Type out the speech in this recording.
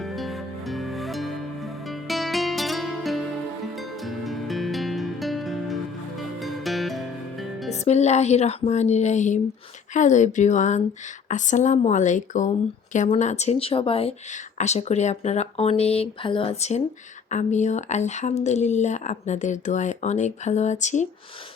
বিসমিল্লাহির রহমানির রহিম। Hello everyone, আসসালামু আলাইকুম। কেমন আছেন সবাই? আশা করি আপনারা অনেক ভালো আছেন। আমিও আলহামদুলিল্লাহ আপনাদের দোয়ায় অনেক ভালো আছি।